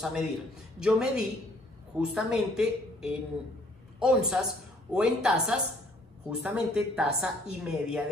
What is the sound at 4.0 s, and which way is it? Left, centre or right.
A man's voice, centre.